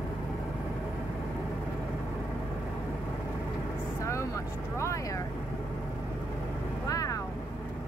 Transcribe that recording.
So much drier. Wow.